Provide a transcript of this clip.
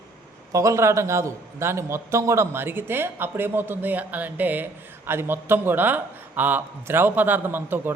పొగలు రావడం కాదు, దాన్ని మొత్తం కూడా మరిగితే అప్పుడు ఏమవుతుంది అని అంటే అది మొత్తం కూడా ఆ ద్రవ పదార్థం అంతా కూడా.